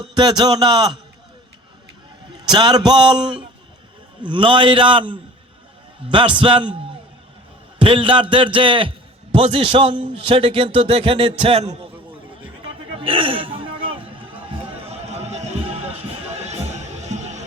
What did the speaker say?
উত্তেজনা। 4 বল 9 run. Batsman ফিল্ডারদের যে position সেটি কিন্তু দেখে নিচ্ছেন।